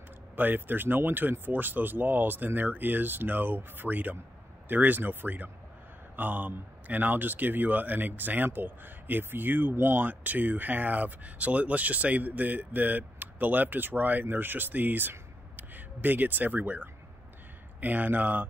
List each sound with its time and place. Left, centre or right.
0.4 s speech: right